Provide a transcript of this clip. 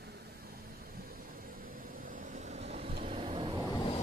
(no speech)